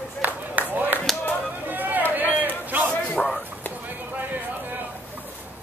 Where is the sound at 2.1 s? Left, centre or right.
Right.